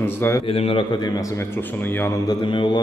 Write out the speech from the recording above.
Elmlər Akademiyası metrosunun yanında demək olar.